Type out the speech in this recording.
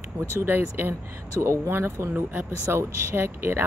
We're 2 days into a wonderful new episode. Check it out.